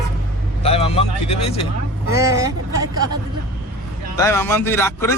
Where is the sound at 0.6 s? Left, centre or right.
Centre.